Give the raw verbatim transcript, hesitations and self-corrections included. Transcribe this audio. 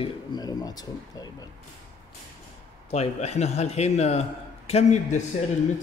معلوماتهم. طيب طيب إحنا هالحين كم يبدا سعر المتر؟